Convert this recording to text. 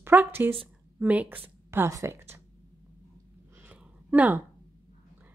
Practice makes perfect. Now,